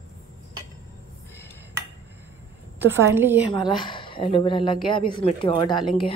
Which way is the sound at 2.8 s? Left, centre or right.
Centre.